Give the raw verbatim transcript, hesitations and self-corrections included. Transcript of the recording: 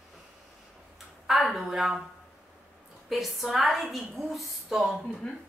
Allora, personale di gusto. Mm-hmm.